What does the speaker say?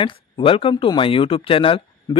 Welcome to my YouTube channel.